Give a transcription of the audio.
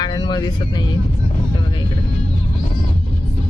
गाड्यांमुळे दिसत नाहीये. हे बघा इकडे.